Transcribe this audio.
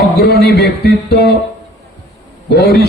অগ্রণী ব্যক্তিত্ব গৌরী।